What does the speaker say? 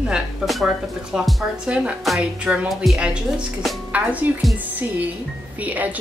That before I put the clock parts in, I Dremel the edges, because as you can see, the edges